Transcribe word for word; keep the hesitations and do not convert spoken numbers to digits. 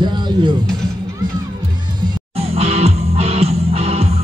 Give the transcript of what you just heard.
Tell you.